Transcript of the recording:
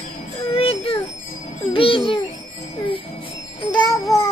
Bidu. Bidu.